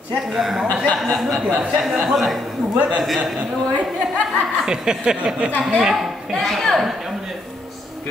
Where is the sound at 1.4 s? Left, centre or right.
Centre.